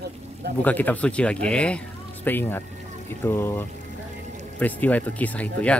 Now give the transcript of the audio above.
Buka kitab suci lagi, supaya ingat itu peristiwa, itu kisah itu ya.